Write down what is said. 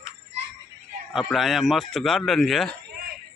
આપણે અહીંયા મસ્ત ગાર્ડન છે.